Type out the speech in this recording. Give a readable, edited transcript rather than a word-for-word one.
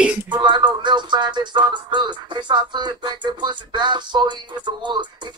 Like no left man, that's understood. Ain't shot to it back, that pussy died before he hit the wood. If